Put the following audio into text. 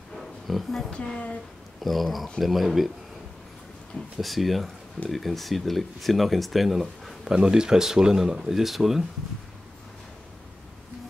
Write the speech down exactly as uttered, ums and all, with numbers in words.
Hmm? Not yet. Oh, never mind, wait. Let's see, yeah. You can see the leg. See now can stand or not. But no, this part is swollen or not. Is it swollen?